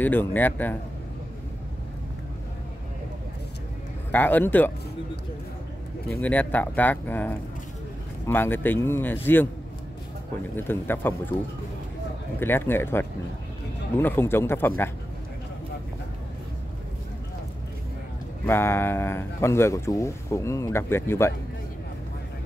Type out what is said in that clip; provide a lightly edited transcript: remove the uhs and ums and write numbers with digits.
Cái đường nét khá ấn tượng, những cái nét tạo tác mang cái tính riêng của những cái từng tác phẩm của chú, những cái nét nghệ thuật đúng là không giống tác phẩm nào. Và con người của chú cũng đặc biệt như vậy.